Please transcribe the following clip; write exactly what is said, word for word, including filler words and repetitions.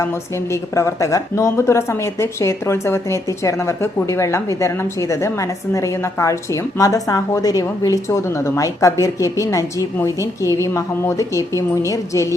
മുസ്ലിം league പ്രവർത്തകർ നോമ്പുതുറ സമയത്ത് ക്ഷേത്രോത്സവത്തിന് എത്തിച്ചേർന്നവർക്ക് കുടിവെള്ളം വിതരണം ചെയ്തത് മനസ്സ് നിറയുന്ന കാഴ്ചയും മതസാഹോദര്യവും വിളിച്ചോതുന്നതുമായി. Kabir K P, Najeeb Moideen, K V Mahmood, K P Muneer, Jaleel.